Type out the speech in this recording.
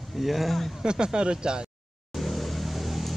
Iya. រចាយ។